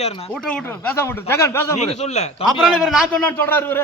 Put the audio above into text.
விட்டு விட்டு பேசாம விட்டு ஜெகன் பேசாம விடு. நீங்க சொல்ல. அப்புறம் என்ன இவரு நான் சொன்னேன்னு சொல்றாரு இவரு.